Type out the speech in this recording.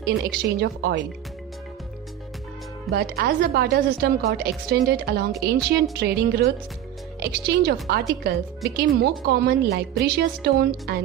In exchange of oil. But as the barter system got extended along ancient trading routes, exchange of articles became more common like precious stone and